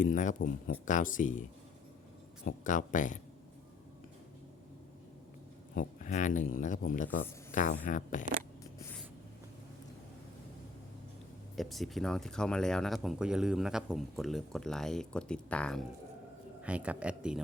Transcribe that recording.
นะครับผม 694 698 651 นะครับผมแล้วก็ 958 FC พี่น้องที่เข้ามาแล้วนะครับผมก็อย่าลืมนะครับผมกด love กดไลค์กดติดตาม ให้กับแอดตี